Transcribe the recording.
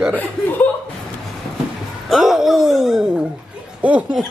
Got it. Oh! Oh!